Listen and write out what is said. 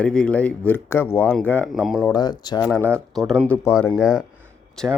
கருவிகளை விற்க வாங்க நம்மளோட சேனலை தொடர்ந்து பாருங்கள்.